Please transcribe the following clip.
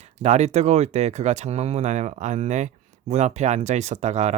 날이 뜨거울 때 그가 장막문 안에 문 앞에 앉아 있었다가.